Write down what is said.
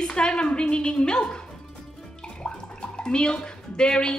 This time I'm bringing in milk. Milk, dairy.